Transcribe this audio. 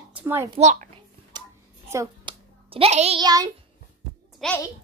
To my vlog. So today.